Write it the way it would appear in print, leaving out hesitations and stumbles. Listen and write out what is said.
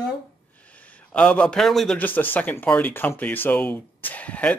Apparently they're just a second-party company, so